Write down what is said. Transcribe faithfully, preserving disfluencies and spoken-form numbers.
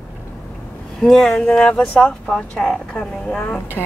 Yeah, and then I have a softball tryout coming up. Okay.